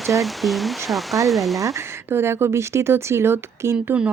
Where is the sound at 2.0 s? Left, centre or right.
Right.